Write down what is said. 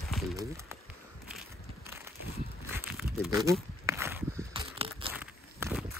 Hello? Hello?